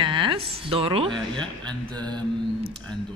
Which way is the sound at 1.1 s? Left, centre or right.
Centre.